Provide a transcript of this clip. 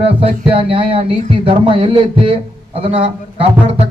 ಸತ್ಯ, ನ್ಯಾಯ, ನೀತಿ, ಧರ್ಮ ಎಲ್ಲೈತಿ ಅದನ್ನ ಕಾಪಾಡ್ತಕ್ಕ.